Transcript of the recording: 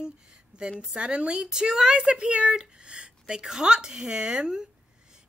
Then suddenly two eyes appeared. They caught him.